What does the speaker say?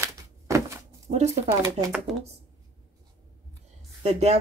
What is the Five of Pentacles? The Devil.